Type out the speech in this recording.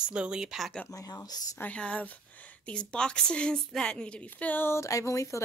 Slowly pack up my house. I have these boxes that need to be filled. I've only filled